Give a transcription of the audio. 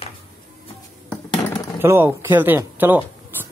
चलो आओ खेलते हैं, चलो।